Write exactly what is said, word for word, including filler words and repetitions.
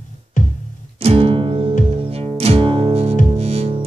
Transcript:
(no speech)